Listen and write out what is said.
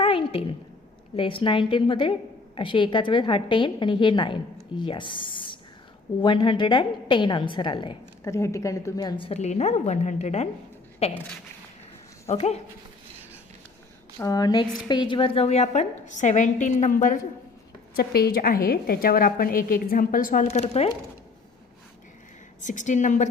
19. लेस 19मध्ये असे एकाच वेळेस हा 10 आणि हे 9. Yes, 110 answer आलं आहे. तर ह्या ठिकाणी तुम्ही आन्सर लिहिणार 110. ओके, नेक्स्ट पेजवर जाऊया आपण. 17 नंबरचं पेज आहे, त्याच्यावर आपण एक एक्झाम्पल सॉल्व करतो आहे. 16 नंबर.